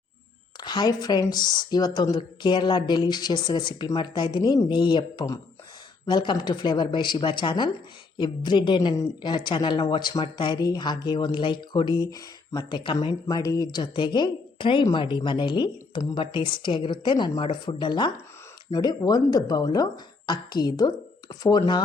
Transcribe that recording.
Hi friends, ಇವತ್ತೊಂದು Kerala delicious recipe ಮಾಡ್ತಾಯಿದ್ದೀನಿ, ನೆಯ್ಯಪ್ಪಂ. Welcome to Flavour by Shiba channel. Every day ನನ್ನ ಚಾನಲ್ನ ವಾಚ್ ಮಾಡ್ತಾಯಿರಿ, ಹಾಗೆ ಒಂದು ಲೈಕ್ ಕೊಡಿ ಮತ್ತು ಕಮೆಂಟ್ ಮಾಡಿ, ಜೊತೆಗೆ ಟ್ರೈ ಮಾಡಿ ಮನೇಲಿ. ತುಂಬ ಟೇಸ್ಟಿಯಾಗಿರುತ್ತೆ ನಾನು ಮಾಡೋ ಫುಡ್ಡೆಲ್ಲ. ನೋಡಿ, ಒಂದು ಬೌಲು ಅಕ್ಕಿ ಇದು. 4.